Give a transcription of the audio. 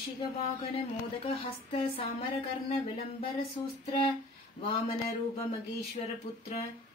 வாகன மோதக ஹஸ்த சாமரகர்ண விளம்பர சூஸ்திர வாமன ரூப மகேஸ்வர புத்திர.